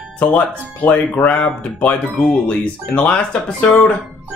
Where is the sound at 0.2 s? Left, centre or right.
Centre.